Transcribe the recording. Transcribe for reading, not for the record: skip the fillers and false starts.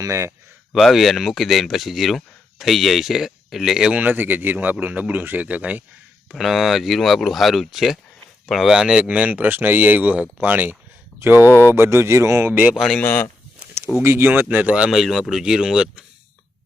અમે વાવી અને મૂકી દઈને પછી જીરું થઈ જાય છે. એટલે એવું નથી કે જીરું આપણું નબળું છે કે કંઈ, પણ જીરું આપણું સારું જ છે. પણ હવે આને એક મેન પ્રશ્ન એ આવ્યો છે કે પાણી. જો બધું જીરું બે પાણીમાં ઉગી ગયું હોત ને તો આ માયલું આપણું જીરું હોત.